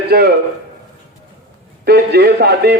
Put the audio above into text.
تے جے ساڈی۔